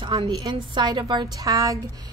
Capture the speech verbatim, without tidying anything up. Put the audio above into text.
On the inside of our tag.